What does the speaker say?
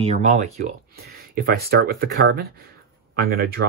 Molecule. If I start with the carbon, I'm going to draw